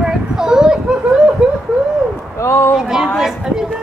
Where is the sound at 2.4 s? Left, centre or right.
Left.